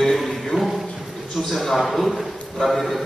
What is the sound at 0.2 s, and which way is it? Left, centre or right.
Music, centre.